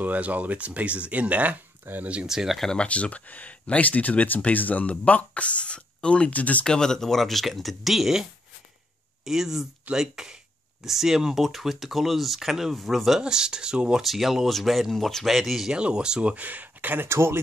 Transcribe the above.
So there's all the bits and pieces in there, and as you can see, that kind of matches up nicely to the bits and pieces on the box, only to discover that the one I've just gotten today is like the same but with the colours kind of reversed. So what's yellow is red and what's red is yellow. So I kind of totally